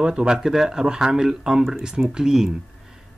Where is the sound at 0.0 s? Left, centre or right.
Centre.